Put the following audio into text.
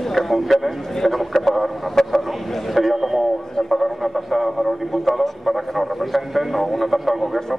Que funcione, tenemos que pagar una tasa, ¿no? Sería como pagar una tasa a los diputados para que nos representen o una tasa al gobierno.